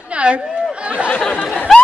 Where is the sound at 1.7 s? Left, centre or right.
Centre.